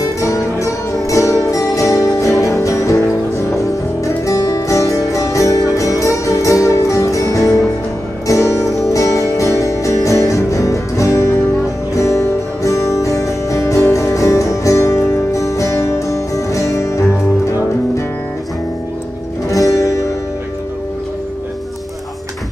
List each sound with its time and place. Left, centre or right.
0.0 s music: left
19.5 s music: left